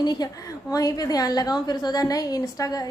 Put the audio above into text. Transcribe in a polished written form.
नहीं, वहीं पे ध्यान लगाऊं। फिर सोचा नहीं,